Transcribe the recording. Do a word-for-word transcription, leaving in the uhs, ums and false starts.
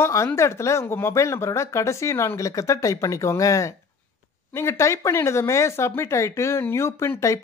அந்த இடத்துல உங்கள் மொபைல் நம்பரோட கடைசி நான்கு இலக்கத்தை டைப் பண்ணிக்கோங்க. நீங்கள் டைப் பண்ணினதுமே சப்மிட் ஆகிட்டு நியூ பின் டைப்.